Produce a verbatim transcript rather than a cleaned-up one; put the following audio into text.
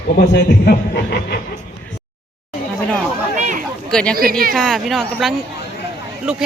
ผมมาใส่เดียว มาพี่น้อง เกิดอย่างขึ้นอีกค่ะ พี่น้องกำลัง ลูก